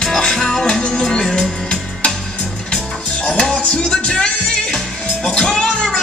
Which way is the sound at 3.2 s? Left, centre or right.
Centre.